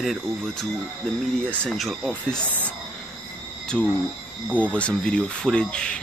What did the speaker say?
Headed over to the MediaCentral office to go over some video footage.